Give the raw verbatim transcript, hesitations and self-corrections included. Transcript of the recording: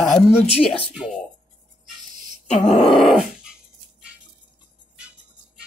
I'm the Jasper. Ugh.